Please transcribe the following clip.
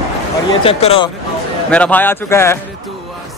और ये चेक करो, मेरा भाई आ चुका है।